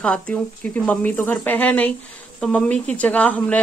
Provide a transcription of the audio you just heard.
खाती हूँ क्योंकि मम्मी तो घर पे है नहीं, तो मम्मी की जगह हमने।